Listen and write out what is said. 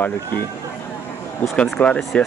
Aqui, buscando esclarecer.